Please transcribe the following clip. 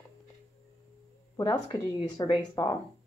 What else could you use for baseball?